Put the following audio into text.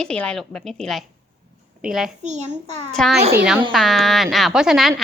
สีอะไรลูกแบบนี้สีอะไร สีอะไร สีน้ำตาล ใช่สีน้ำตาลเพราะฉะนั้น